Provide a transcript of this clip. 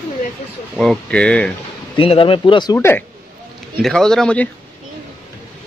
Okay, 3000 में पूरा suit है। दिखाओ ज़रा मुझे।